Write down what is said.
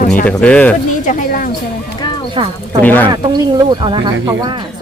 ตัวนี้นะครับเด้อ ชุดนี้จะให้ล่างใช่ไหมคะ 9ค่ะแต่ว่าต้องวิ่งรูดเอานะคะ เพราะว่า